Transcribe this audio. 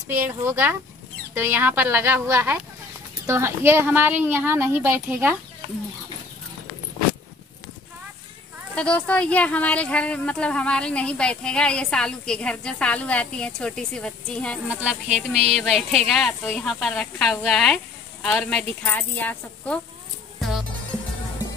पेड़ होगा तो यहाँ पर लगा हुआ है, तो ये हमारे यहाँ नहीं बैठेगा। तो दोस्तों ये हमारे घर मतलब हमारे नहीं बैठेगा, ये सालू के घर, जो सालू आती है छोटी सी बच्ची है, मतलब खेत में ये बैठेगा। तो यहाँ पर रखा हुआ है और मैं दिखा दिया आप सबको। तो।